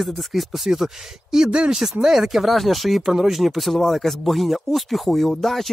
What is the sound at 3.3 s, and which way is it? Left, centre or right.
Speech, centre.